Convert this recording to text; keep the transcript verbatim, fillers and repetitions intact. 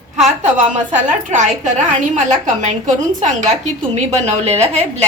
हा तवा मसाला ट्राय करा आणि मला कमेंट करून सांगा की तुम्ही बनवलेलं हे ब्लॅक.